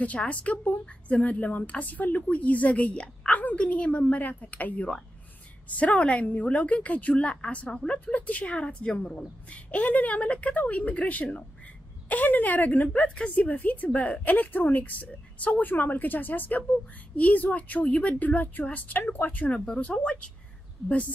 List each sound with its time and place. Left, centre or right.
0.0 s a woman's voice: left